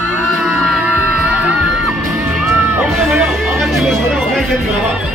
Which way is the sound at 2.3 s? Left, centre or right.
Centre.